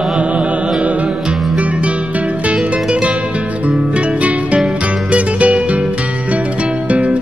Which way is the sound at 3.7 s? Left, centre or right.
Right.